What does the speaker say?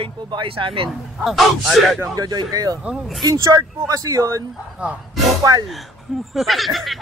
Po ba kayo sa amin? Join kayo. In short po kasi yun, kupal.